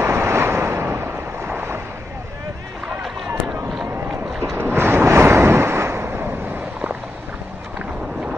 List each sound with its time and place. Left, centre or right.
0.0 s vehicle: right
1.5 s a sound: right
4.4 s boat: right
4.6 s waves: right